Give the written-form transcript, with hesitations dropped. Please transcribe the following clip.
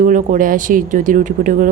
করে আসি, যদি রুটি ফুটিগুলো।